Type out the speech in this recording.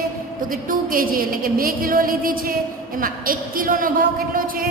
તો કે 2 કેજી, એટલે કે 2 કિલો લીધી છે. એમાં 1 કિલોનો ભાવ કેટલો છે?